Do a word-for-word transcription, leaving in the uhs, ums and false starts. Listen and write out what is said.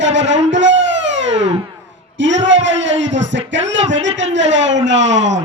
Round లో ఇరవై ఐదు సెకండ్లు వెనుకంజలో ఉన్నాయి.